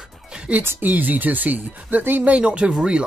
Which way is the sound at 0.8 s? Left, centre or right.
Right.